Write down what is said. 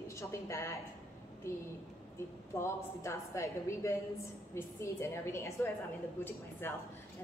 Shopping bag, the box, the dust bag, the ribbons, receipts and everything, as well as I'm in the boutique myself.